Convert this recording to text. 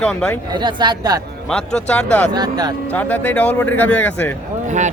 কেমন ভাই? এটা 4 দাঁত। মাত্র 4 দাঁত? 4 দাঁত। 4 দাঁতেই ডবল বডির গাভী হয়ে গেছে। হ্যাঁ।